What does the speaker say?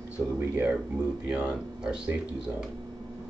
So that we are moved beyond our safety zone.